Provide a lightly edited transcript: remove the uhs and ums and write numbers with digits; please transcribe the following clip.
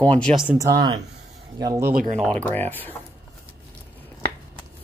Going just in time. You got a Liljegren autograph.